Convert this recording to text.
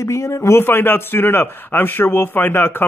Be in it? We'll find out soon enough. I'm sure we'll find out.